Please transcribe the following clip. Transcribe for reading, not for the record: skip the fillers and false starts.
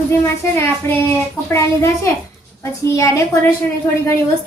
સુધીમાં છે ને આપણે કપડાં લીધા છે, પછી આ ડેકોરેશનની થોડી ઘણી વસ્તુ.